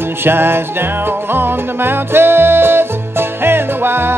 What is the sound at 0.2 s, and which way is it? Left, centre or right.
Music, right.